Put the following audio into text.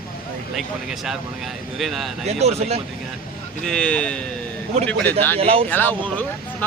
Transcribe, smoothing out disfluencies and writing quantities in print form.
Like பண்ணுங்க, share பண்ணுங்க. இதுவரையும் நான் எந்த ஊர் சொல்லு? பண்ணுறீங்க. இது கும்மிடிப்பூண்டி தாண்டி எல்லா ஊரும். எல்லா ஊரும்.